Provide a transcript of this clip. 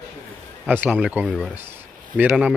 अस्सलाम वालेकुम व्यूअर्स, मेरा नाम।